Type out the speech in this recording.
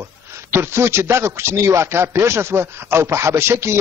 تر څو چې دغه کوچنۍ واقعه پېښه شوه او په حبشه کې.